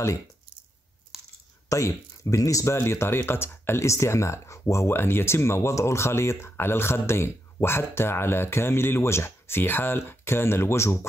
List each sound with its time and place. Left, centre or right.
1.7 s speech: left